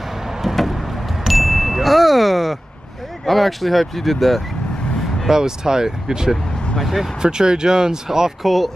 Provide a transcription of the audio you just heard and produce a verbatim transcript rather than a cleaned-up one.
Uh, I'm actually hyped you did that. That was tight. Good shit. For Tre Jones, off Colt.